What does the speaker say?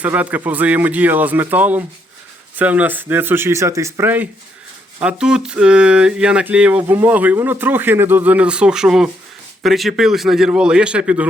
Серветка повзаємодіяла з металом. Це в нас 960 спрей. А тут я наклеював бумагу, і воно трохи недосохшого причепилось, надірвало. Я ще.